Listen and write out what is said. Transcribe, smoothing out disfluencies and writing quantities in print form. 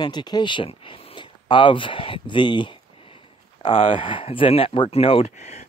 Authentication of the network node.